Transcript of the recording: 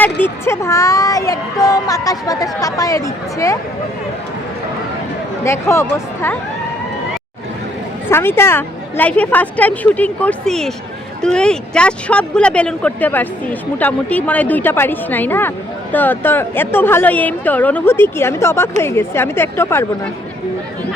দিচ্ছে ভাই, একদম আকাশ বাতাস কাঁপায় দিচ্ছে। দেখো অবস্থা। সামিতা, লাইফে first time shooting করছিস তুই, জাস্ট সবগুলা বেলুন করতে পারছিস মোটামুটি, মনে হয় দুইটা পারিস নাই না? তো তোর এত ভালো এইম, তোর অনুভূতি কি? আমি তো অবাক হয়ে গেছি, আমি তো একটাও পারবো না।